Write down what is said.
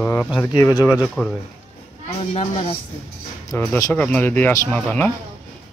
আপনার সাথে কীভাবে যোগাযোগ করবে? আমার নাম্বার আছে। তো দর্শক, আপনার যদি আসমা পানা।